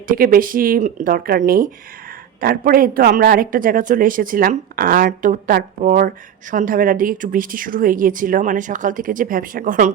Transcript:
থেকে বেশি দরকার নেই। তারপরে তো আমরা আরেকটা জায়গা চলে এসেছিলাম। আর তো তারপর সন্ধ্যাবেলার দিকে একটু বৃষ্টি শুরু হয়ে গিয়েছিল, মানে সকাল থেকে যে ভ্যাবসা গরম।